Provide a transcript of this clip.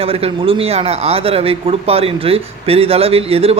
அவர்கள் முழுமையான ஆதரவை கொடுப்பார் என்று பெரிதளவில் எதிர்பார்க்க.